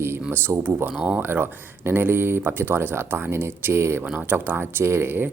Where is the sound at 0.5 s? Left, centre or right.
Right.